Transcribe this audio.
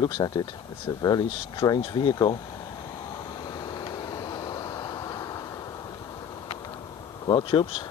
Looks at it, it's a very strange vehicle. Well, Choobs,